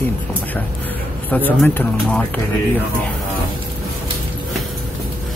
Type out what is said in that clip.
Insomma, cioè, sostanzialmente non ho altro da dirvi.